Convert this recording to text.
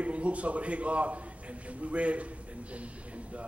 Abram hooks up with Hagar, and we read in